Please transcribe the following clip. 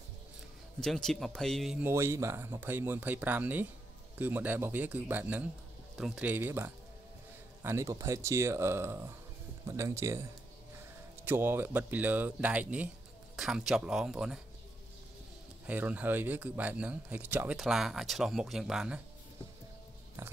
អញ្ចឹង chip 21បាទ21 25នេះគឺ model របស់វាគឺបែបហ្នឹងទ្រង់ទ្រាយវាបាទអានេះប្រភេទជាមិនដឹងជាជ័រវាបិទពីលើដែកនេះខំជាប់ល្អបងប្អូនណាហើយរុនហើយវាគឺបែបហ្នឹងហើយកញ្ចក់វាថ្លាអាចឆ្លោះមុខជាងបានណា។